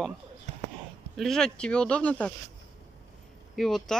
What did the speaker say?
Лежать тебе удобно так? И вот так.